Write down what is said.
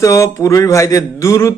পুরুষ ভাইদের দ্রুত।